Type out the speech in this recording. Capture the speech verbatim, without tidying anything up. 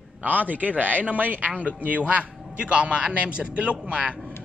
Đó thì cái rễ nó mới ăn được nhiều ha. Chứ còn mà anh em xịt cái lúc mà